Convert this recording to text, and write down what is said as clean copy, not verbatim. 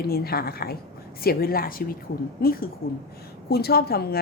นินทาใครเสียเวลาชีวิตคุณ นี่คือคุณ คุณชอบทำงาน